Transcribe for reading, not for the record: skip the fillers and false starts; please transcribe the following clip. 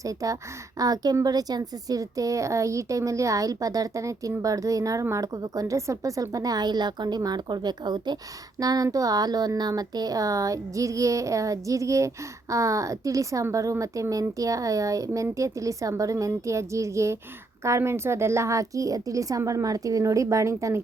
ಸಹಿತ ಕೆಮ್ಮು ಬರೋ ಚಾನ್ಸಸ್ ಇರುತ್ತೆ. ಈ ಟೈಮಲ್ಲಿ ಆಯಿಲ್ ಪದಾರ್ಥನೇ ತಿನ್ನಬಾರ್ದು. ಏನಾದ್ರು ಮಾಡ್ಕೋಬೇಕು ಅಂದರೆ ಸ್ವಲ್ಪ ಸ್ವಲ್ಪನೇ ಆಯಿಲ್ ಹಾಕೊಂಡು ಮಾಡ್ಕೊಳ್ಬೇಕಾಗುತ್ತೆ. ನಾನಂತೂ ಹಾಲು ಅನ್ನ ಮತ್ತು ಜೀರಿಗೆ ತಿಳಿ ಸಾಂಬಾರು ಮತ್ತು ಮೆಂತ್ಯ ತಿಳಿ ಸಾಂಬಾರು, ಮೆಂತ್ಯ, ಜೀರಿಗೆ, ಕಾಳುಮೆಣಸು ಅದೆಲ್ಲ ಹಾಕಿ ತಿಳಿ ಸಾಂಬಾರು ಮಾಡ್ತೀವಿ ನೋಡಿ ಬಾಣಿತನಕ್ಕೆ.